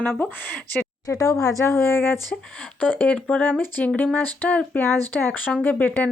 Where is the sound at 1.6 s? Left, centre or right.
Left.